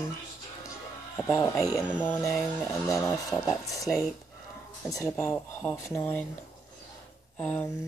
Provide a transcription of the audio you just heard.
About 8 in the morning, and then I fell back to sleep until about 9:30.